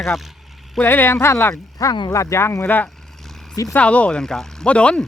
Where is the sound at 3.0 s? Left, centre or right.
Centre.